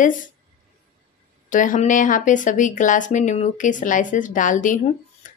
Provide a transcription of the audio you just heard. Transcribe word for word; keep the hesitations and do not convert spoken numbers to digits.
तो हमने यहाँ पे सभी ग्लास में नींबू के स्लाइसेस डाल दी हूँ।